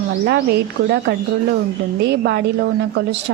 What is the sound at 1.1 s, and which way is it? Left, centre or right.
A woman's voice, right.